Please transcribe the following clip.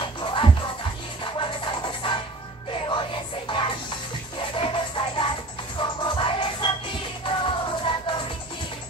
Algo y la vuelves a empezar. Te voy a enseñar que debes bailar como baila el sapito, dando brinquitos.